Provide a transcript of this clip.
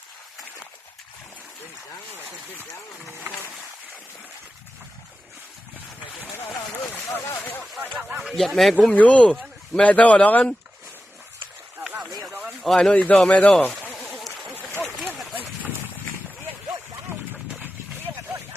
เหยียดแม่กุมอยู่ ไม่ได้โทษดอกกัน โอ้ย นู่นอีโทษ ไม่โทษ